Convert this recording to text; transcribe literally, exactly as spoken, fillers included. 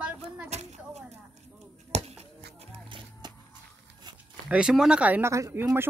Balbon na ganito o wala? Ayusin mo na kain, naka, yung.